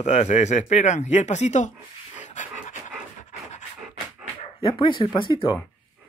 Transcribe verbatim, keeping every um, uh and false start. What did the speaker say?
Se desesperan. ¿Y el pasito? Ya pues, el pasito.